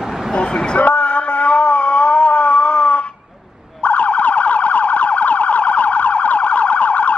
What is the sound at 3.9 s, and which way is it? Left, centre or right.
Emergency vehicle, left.